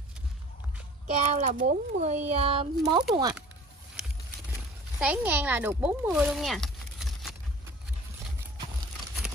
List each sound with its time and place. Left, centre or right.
1.2 s speech: right
5.0 s speech: centre